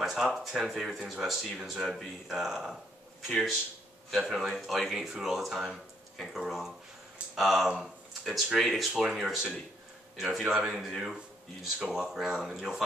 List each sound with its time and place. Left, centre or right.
0.0 s speech: centre
1.9 s speech: centre
2.3 s speech: centre
8.9 s speech: centre